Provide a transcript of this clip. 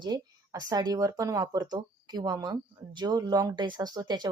म्हणजे साडीवर पण वापरतो किंवा मग जो लॉंग ड्रेस असतो त्याच्यावर.